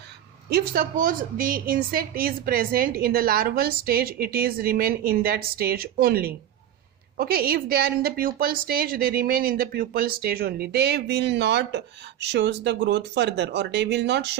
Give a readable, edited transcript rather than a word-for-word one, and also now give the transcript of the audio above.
If suppose the insect is present in the larval stage, it is remain in that stage only. Okay, if they are in the pupal stage, they remain in the pupal stage only. They will not shows the growth further, or they will not show.